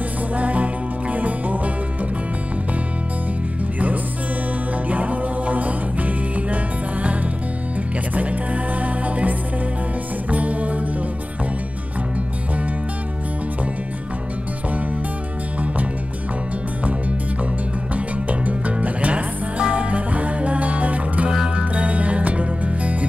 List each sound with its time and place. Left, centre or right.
0.4 s music: right
4.8 s music: right
10.3 s music: right
17.9 s music: right